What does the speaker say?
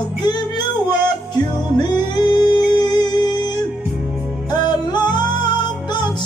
Give you what you need. A love.